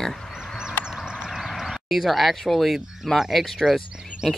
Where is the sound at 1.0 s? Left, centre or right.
Centre.